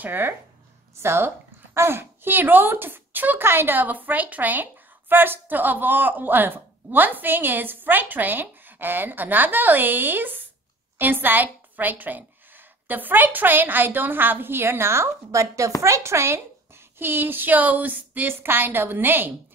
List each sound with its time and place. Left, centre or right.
0.0 s speech: right
0.9 s a woman's voice: right
15.8 s speech: right
17.0 s a woman's voice: right